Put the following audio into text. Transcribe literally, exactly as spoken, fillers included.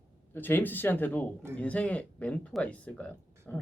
제임스 씨한테도 네. 인생의 멘토가 있을까요?